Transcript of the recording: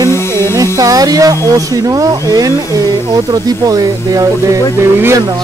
En esta área o si no en otro tipo de vivienda.